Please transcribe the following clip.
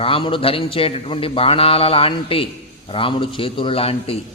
రాముడు ధరించేటటువంటి బాణాల లాంటి, రాముడు చేతులు లాంటి.